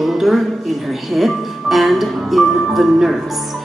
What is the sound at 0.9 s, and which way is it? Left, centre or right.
Speech, centre.